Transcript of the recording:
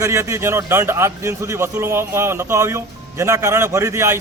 કરી હતી, જેનો દંડ આજ દિન સુધી વસૂલવામાં નહોતો આવ્યો, જેના કારણે ફરીથી આ.